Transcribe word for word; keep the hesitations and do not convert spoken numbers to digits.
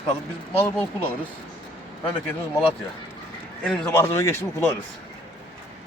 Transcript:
Biz malı bol kullanırız. Memleketimiz Malatya. Elimize malzeme geçti mi kullanırız.